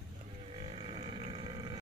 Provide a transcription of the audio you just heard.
(no speech)